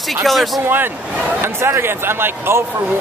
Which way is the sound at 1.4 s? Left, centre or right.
Right.